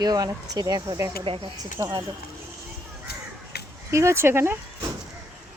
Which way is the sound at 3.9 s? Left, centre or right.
Right.